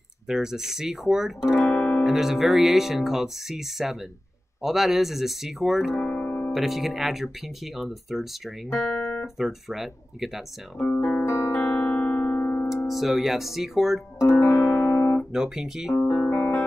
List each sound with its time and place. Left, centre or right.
0.3 s speech: centre
1.6 s guitar: left
2.0 s speech: centre
6.0 s music: left
6.5 s speech: centre
11.0 s music: centre
11.2 s music: left
12.8 s speech: centre
14.1 s music: left
14.9 s guitar: left
15.3 s speech: centre
16.3 s music: left